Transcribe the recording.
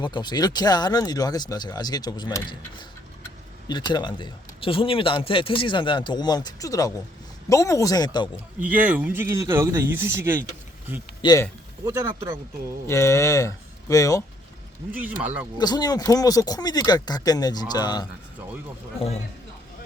밖에 없어요. 이렇게 하는 일을 하겠습니다. 제가 아시겠죠? 무슨 말인지. 이렇게 하면 안 돼요. 저 손님이 나한테 택시기사한테 5만 원 팁 주더라고. 너무 고생했다고. 이게 움직이니까 여기다 이쑤시개 예. 꽂아놨더라고 또. 예. 왜요? 움직이지 말라고. 그러니까 손님은 보면서 코미디 같겠네 진짜. 아, 나 진짜 어이가 없어가지고. 어.